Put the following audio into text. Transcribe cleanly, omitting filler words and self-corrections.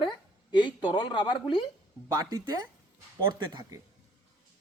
এই তরল রাবারগুলি বাটিতে পড়তে থাকে।